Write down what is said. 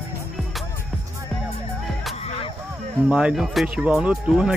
Mais um festival noturno.